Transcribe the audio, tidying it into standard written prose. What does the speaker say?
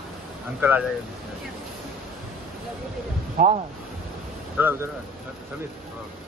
Uncle आ जाएगा बीच में। हाँ। थोड़ा उधर समीर थोड़ा।